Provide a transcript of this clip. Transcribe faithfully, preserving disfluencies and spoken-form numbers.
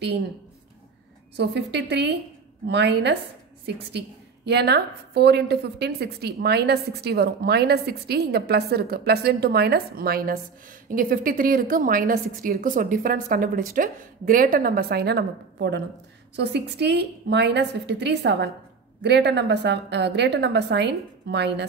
So fifty three minus sixty. ஏன்னா four into fifteen sixty, minus sixty வரும். Minus sixty, இங்கே plus இருக்குது, plus into minus minus. இங்கே fifty three இருக்குது, minus sixty இருக்குது. So difference கண்டுபிடிச்சிட்டு கிரேட்டர் நம்பர் சைனை நம்ம போடணும். So sixty minus fifty three seven, greater number seven, greater number sign minus.